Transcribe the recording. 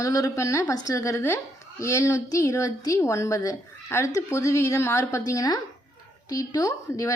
முதல் உறுப்பு என்ன? ஃபஸ்ட்டு இருக்கிறது 729. அடுத்து பொது விகிதம் ஆறு பார்த்தீங்கன்னா T2.